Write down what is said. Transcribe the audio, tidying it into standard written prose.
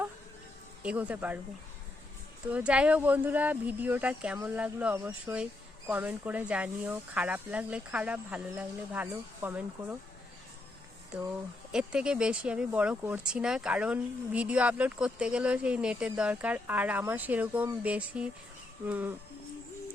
এগোতে পারবো। তো যাই হোক বন্ধুরা, ভিডিওটা কেমন লাগলো অবশ্যই কমেন্ট করে জানিও। খারাপ লাগলে খারাপ, ভালো লাগলে ভালো, কমেন্ট করো। তো এর থেকে বেশি আমি বড় করছি না, কারণ ভিডিও আপলোড করতে গেলেও সেই নেটের দরকার, আর আমার সেরকম বেশি।